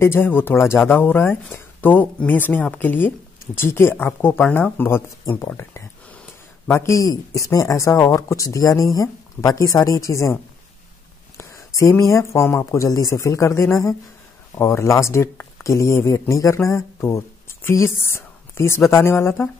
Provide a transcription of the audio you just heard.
है वो थोड़ा ज़्यादा हो रहा है, तो मेंस में आपके लिए जीके आपको पढ़ना बहुत इम्पोर्टेंट है। बाकी इसमें ऐसा और कुछ दिया नहीं है, बाकी सारी चीज़ें सेम ही है। फॉर्म आपको जल्दी से फिल कर देना है और लास्ट डेट के लिए वेट नहीं करना है। तो फीस बताने वाला था।